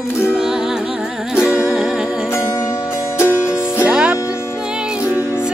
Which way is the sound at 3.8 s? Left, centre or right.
Centre.